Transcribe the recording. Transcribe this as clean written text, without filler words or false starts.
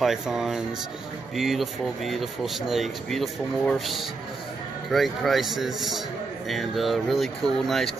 Pythons, beautiful, beautiful snakes, beautiful morphs, great prices, and really cool, nice.